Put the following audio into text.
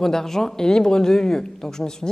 D'argent et libre de lieu. Donc je me suis dit,